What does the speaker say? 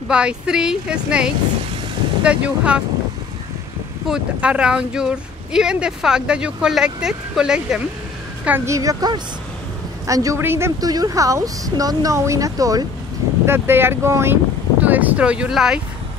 By three snakes that you have put around your, even the fact that you collect them can give you a curse. And you bring them to your house not knowing at all that they are going to destroy your life.